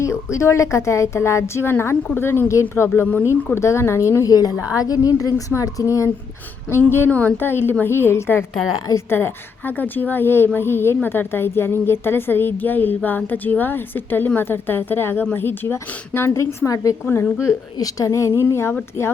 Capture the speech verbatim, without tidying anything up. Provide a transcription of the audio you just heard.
ಇದು ಒಳ್ಳೆ ಕತೆ ಆಯ್ತಲ್ಲ ಜೀವ, ನಾನು ಕುಡಿದ್ರೆ ನಿಂಗೇನು ಪ್ರಾಬ್ಲಮ್ಮು, ನೀನು ಕುಡ್ದಾಗ ನಾನೇನು ಹೇಳಲ್ಲ, ಹಾಗೆ ನೀನು ಡ್ರಿಂಕ್ಸ್ ಮಾಡ್ತೀನಿ ಅಂತ ಹಿಂಗೇನು ಅಂತ ಇಲ್ಲಿ ಮಹಿ ಹೇಳ್ತಾ ಇರ್ತಾರೆ ಇರ್ತಾರೆ. ಆಗ ಜೀವ, ಏ ಮಹಿ ಏನು ಮಾತಾಡ್ತಾ ಇದೆಯಾ, ನಿನಗೆ ತಲೆ ಸರಿ ಇದೆಯಾ ಇಲ್ವಾ ಅಂತ ಜೀವ ಸಿಟ್ಟಲ್ಲಿ ಮಾತಾಡ್ತಾ ಇರ್ತಾರೆ. ಆಗ ಮಹಿ, ಜೀವ ನಾನು ಡ್ರಿಂಕ್ಸ್ ಮಾಡಬೇಕು, ನನಗೂ ಇಷ್ಟನೇ, ನೀನು ಯಾವ ಯಾವ.